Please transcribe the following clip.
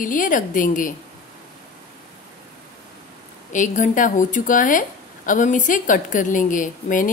लिए रख देंगे। 1 घंटा हो चुका है। अब हम इसे कट कर लेंगे। मैंने